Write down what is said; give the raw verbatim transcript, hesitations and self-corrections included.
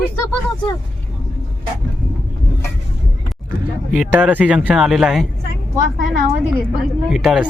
पुस्तक पण होतं. इटारसी जंक्शन आलेलं आहे. वा, काय नावं दिलीत बघितलं. इटारसी.